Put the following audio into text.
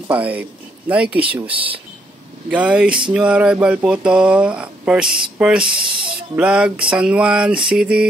5 Nike shoes. Guys, new arrival po to. First vlog, San Juan City.